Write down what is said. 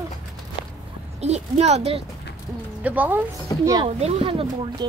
No, there's the balls? No, they don't have a board game.